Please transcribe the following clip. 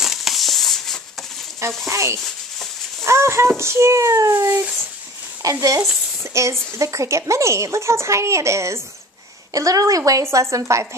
Okay. Oh, how cute! And this is the Cricut Mini. Look how tiny it is. It literally weighs less than 5